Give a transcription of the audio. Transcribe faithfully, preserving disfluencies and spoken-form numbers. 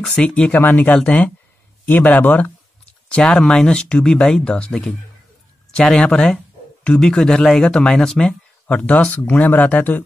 से ए का मान निकालते हैं, ए बराबर चार minus to be by दस। देखिए चार यहाँ पर है, टू बी को इधर लाएगा तो माइनस में, और दस गुणे में रहता है तो।